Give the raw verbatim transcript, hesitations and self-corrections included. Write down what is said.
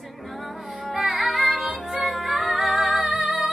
Now I need to know.